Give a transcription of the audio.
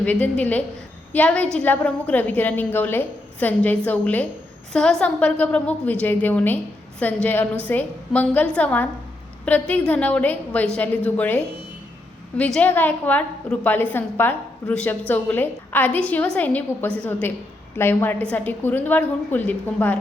निवेदन दिले. यावेळी जिल्हाप्रमुख रविकिरण इंगवले, संजय चौगले, सहसंपर्क प्रमुख विजय देवणे, संजय अनुसे, मंगल चव्हाण, प्रतीक धनवडे, वैशाली जुगळे, विजय गायकवाड, रुपाली संकपाळ, ऋषभ चौगले आदी शिवसैनिक उपस्थित होते. लाईव्ह मराठीसाठी कुरुंदवाडहून कुलदीप कुंभार.